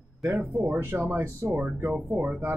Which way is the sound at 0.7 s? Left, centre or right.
Right.